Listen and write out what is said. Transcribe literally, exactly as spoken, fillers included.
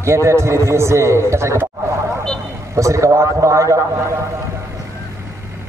गेंद धीरे धीरे से टच के बाद दूसरी का बाद होना आएगा।